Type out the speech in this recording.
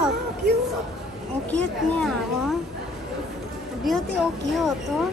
Cute. Ang cute niya, oh. Beauty, oh, cute, oh.